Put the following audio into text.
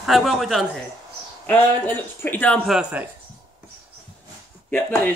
How well we're done here. And it looks pretty darn perfect. Yep, that is.